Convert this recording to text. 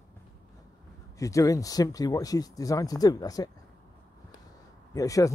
She's doing simply what she's designed to do, that's it. You know, she has